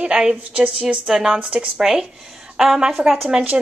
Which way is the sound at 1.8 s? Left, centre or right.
Centre.